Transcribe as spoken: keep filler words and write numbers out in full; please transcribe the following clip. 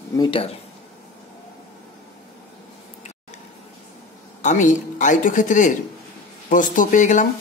Metre. আমি আয়তক্ষেত্রের প্রস্থ পেয়ে গেলাম।